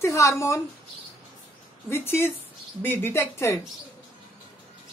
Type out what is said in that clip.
Hormone which is be detected.